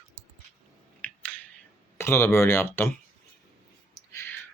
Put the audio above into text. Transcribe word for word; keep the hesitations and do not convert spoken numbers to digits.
Burada da böyle yaptım.